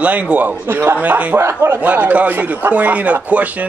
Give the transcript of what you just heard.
Linguo, you know what I mean? I want to call you the queen of question.